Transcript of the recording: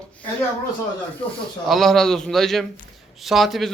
Eli ayağına sağ çok çok sağ ol. Allah razı olsun dayıcım. Saatimiz.